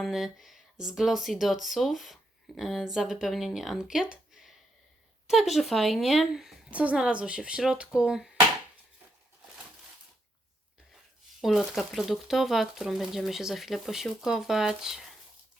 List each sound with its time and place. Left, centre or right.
0.1 s speech: centre
5.3 s speech: centre
6.7 s a woman's voice: right
6.9 s a woman's voice: right
11.3 s speech: centre